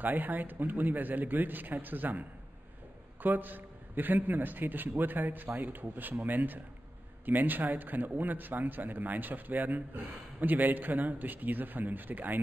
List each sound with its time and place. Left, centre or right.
0.0 s a man's voice: right